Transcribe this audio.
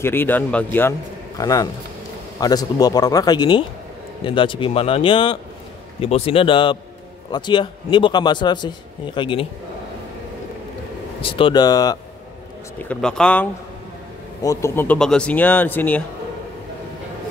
Kiri dan bagian kanan. Ada satu buah power kayak gini. Ini ada laci penyimpanannya. Di bawah sini ada laci ya. Ini bukan basref sih, ini kayak gini. Di situ ada speaker belakang. Untuk nutup bagasinya di sini ya.